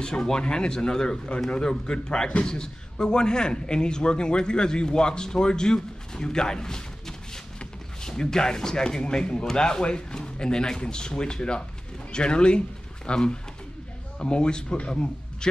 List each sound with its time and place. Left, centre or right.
0.0 s a man's voice: centre